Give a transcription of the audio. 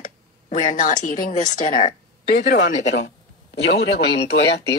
We're not eating this dinner. Pedro and Pedro. You're going to eat.